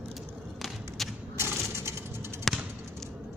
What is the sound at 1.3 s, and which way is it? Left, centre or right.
Coin, right.